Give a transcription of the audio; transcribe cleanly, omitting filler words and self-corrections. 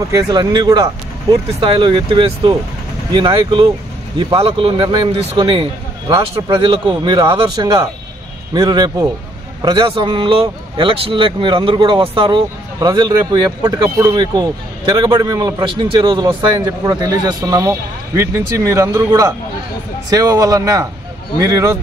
కేసులు అన్నీ కూడా పూర్తి స్థాయిలో ఎత్తివేస్తూ ఈ నాయకులు, ఈ పాలకులు నిర్ణయం తీసుకొని రాష్ట్ర ప్రజలకు మీరు ఆదర్శంగా మీరు రేపు ప్రజాస్వామ్యంలో ఎలక్షన్లకు మీరు అందరూ కూడా వస్తారు. ప్రజలు రేపు ఎప్పటికప్పుడు మీకు తిరగబడి మిమ్మల్ని ప్రశ్నించే రోజులు వస్తాయని చెప్పి కూడా తెలియజేస్తున్నాము. వీటి నుంచి మీరందరూ కూడా సేవ వలన మీరు ఈరోజు.